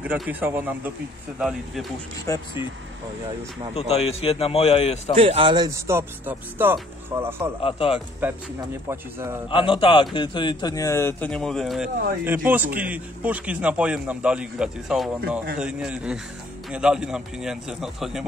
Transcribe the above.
Gratisowo nam do pizzy dali dwie puszki Pepsi. O, ja już mam. Tutaj jest jedna moja, jest tam. Ty, ale stop, stop, stop. Hola, hola. A tak. Pepsi nam nie płaci za. A no tak, to nie mówimy. No i Puszki z napojem nam dali gratisowo, no nie dali nam pieniędzy, no to nie.